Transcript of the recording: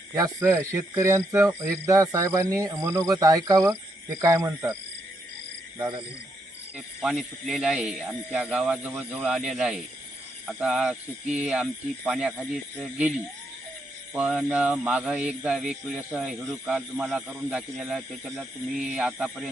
या शेतकऱ्यांचं एकदा साहेबांनी मनोगत ऐकावं, ते काय म्हणतात दादा. ते पाणी सुटलेलं आहे, आमच्या गावाजवळ जवळ आलेलं आहे. आता शेती आमची पाण्याखालीच गेली, पण मागं एकदा एक वेळेस हिडू काल तुम्हाला करून दाखवलेला आहे, त्याच्याला तुम्ही आतापर्यंत.